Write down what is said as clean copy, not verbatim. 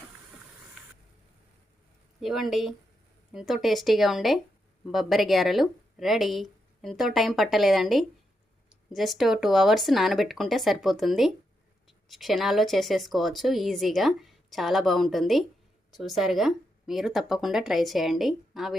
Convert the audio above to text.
ఇవ్వండి, ఎంతో టేస్టీగా ఉండే బొబ్బరి గారెలు రెడీ. ఎంతో టైం పట్టలేదండి, జస్ట్ 2 అవర్స్ నానబెట్టుకుంటే సరిపోతుంది. క్షణాల్లో చేసేసుకోవచ్చు ఈజీగా, చాలా బాగుంటుంది. చూసారుగా, మీరు తప్పకుండా ట్రై చేయండి. నా